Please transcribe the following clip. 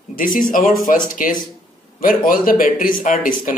This is our first case where all the batteries are disconnected.